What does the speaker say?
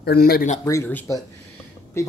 Or maybe not breeders, but people.